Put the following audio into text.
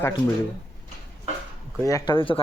Cartoon বেরিয়ে একটা দিয়ে তো।